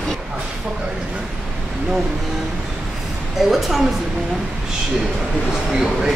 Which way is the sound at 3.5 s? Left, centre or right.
Centre.